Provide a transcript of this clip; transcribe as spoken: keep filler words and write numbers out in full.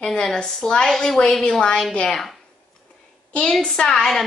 And then a slightly wavy line down. Inside, I'm